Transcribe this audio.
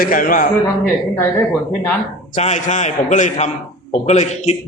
กลายเป็นว่า คือทำเหตุขึ้นใดได้ผลเช่นนั้น ใช่ใช่ผมก็เลยคิด